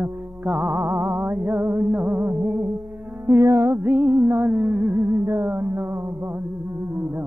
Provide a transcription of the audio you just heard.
কারণ হে রবিনন্দন।